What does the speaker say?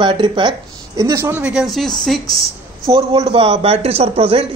Battery pack. In this one we can see 6 4 volt batteries are present.